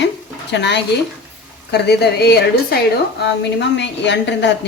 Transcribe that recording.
ಚೆನ್ನಾಗಿ ಕರ್ದಿದ್ದಾವೆ. ಎರಡೂ side minimum 8ರಿಂದ 10.